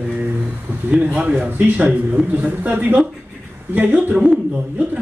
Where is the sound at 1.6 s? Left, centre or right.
Right.